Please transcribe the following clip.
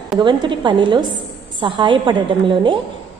భగవంతుడి పనిలో సహాయపడటంలోనే.